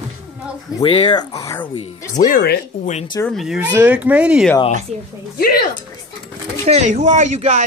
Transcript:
Where are we? We're at Winter Music Mania. I see your face. Yeah. Hey, who are you guys?